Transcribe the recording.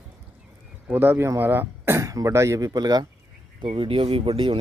पौधा भी हमारा बड़ा ही है पीपल का, तो वीडियो भी बड़ी होनी।